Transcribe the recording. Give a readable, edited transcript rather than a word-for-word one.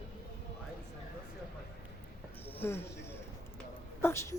Bak.